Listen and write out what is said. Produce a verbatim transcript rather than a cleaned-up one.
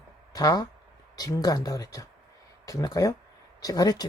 다 증가한다 그랬죠. 기억날까요? 제가 그랬죠.